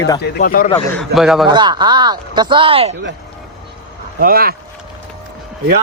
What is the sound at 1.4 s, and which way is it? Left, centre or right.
Speech, centre.